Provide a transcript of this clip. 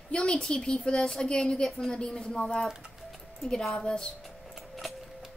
You'll need TP for this. Again, you get from the demons and all that. You get out of this.